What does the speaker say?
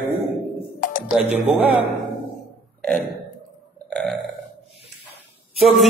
Aku, bukan item korang. Kan? So.